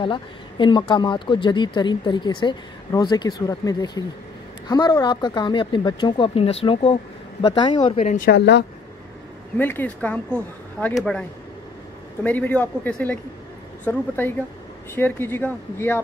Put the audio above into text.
इन मकामात को जदीद तरीन तरीके से रोज़े की सूरत में देखेगी। हमारा और आपका काम है अपने बच्चों को, अपनी नस्लों को बताएं और फिर इंशाअल्लाह मिल के इस काम को आगे बढ़ाएं। तो मेरी वीडियो आपको कैसे लगी ज़रूर बताइएगा, शेयर कीजिएगा। ये आप।